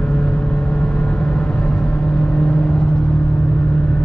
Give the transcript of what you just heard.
(no speech)